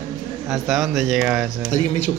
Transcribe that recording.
¿Hasta dónde llegaba eso? Alguien me hizo.